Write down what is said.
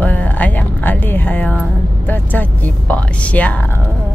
Ai ăn ai li hay tôi cho chị bỏ xa.